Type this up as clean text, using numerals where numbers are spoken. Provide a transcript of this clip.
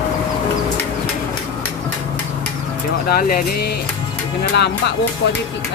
Tengok dale ni keno lambak buko sikit.